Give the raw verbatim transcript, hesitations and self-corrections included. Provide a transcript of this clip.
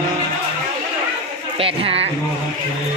แปดห้า